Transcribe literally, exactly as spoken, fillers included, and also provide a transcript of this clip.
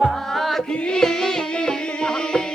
পাখি।